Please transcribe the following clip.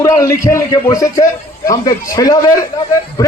পুরাণ লিখে লিখে বসেছে আমাদের ছেলেদের।